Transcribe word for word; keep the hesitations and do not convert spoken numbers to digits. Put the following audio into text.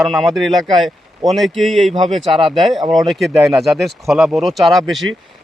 কারণ আমাদের এলাকায় অনেকেই এইভাবে চারা দেয়, আবার অনেকে দেয় না। যাদের খোলা বড় চারা বেশি।